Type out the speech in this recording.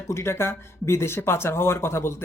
কোটি টাকা বিদেশে পাচার হওয়ার কথা বলতে।